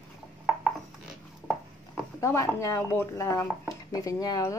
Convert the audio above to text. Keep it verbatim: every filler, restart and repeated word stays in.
Các bạn nhào bột là mình phải nhào.